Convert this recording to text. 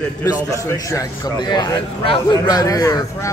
Mr. Sunshine coming in. Right here.